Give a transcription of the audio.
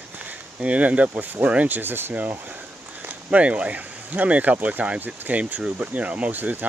And you'd end up with 4 inches of snow. But anyway, I mean, a couple of times it came true, but you know, most of the time.